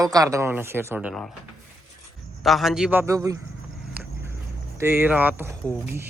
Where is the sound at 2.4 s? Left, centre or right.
Centre.